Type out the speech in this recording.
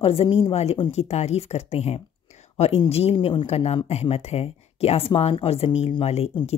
और ज़मीन वाले उनकी तारीफ़ करते हैं। और इंजील में उनका नाम अहमद है कि आसमान और ज़मीन वाले उनकी।